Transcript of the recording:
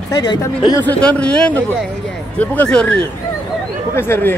Serio, ahí también. Ellos se están riendo. Ella es. ¿Sí? ¿Por qué se ríen? ¿Por qué se ríen?